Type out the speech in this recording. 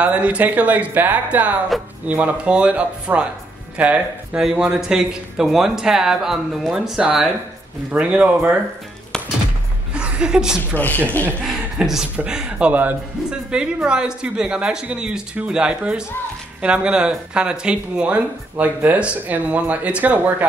Now then you take your legs back down and you want to pull it up front, okay? Now you want to take the one tab on the one side and bring it over. I just broke it. Hold on. It says baby Mariah is too big. I'm actually going to use two diapers and I'm going to kind of tape one like this and one like, it's going to work out.